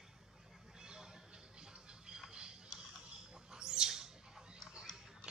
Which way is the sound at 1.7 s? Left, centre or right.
Right.